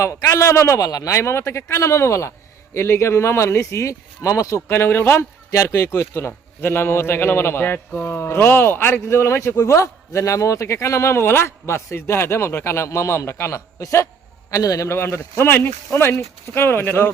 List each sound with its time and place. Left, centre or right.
0.0 s a man's voice: left
4.7 s speech: left
5.5 s a man's voice: left
14.8 s speech: left